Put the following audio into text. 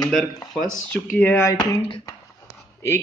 अंदर फंस चुकी है I think. एक।